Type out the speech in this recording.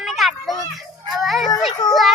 ไม่กัดลึก คุณครู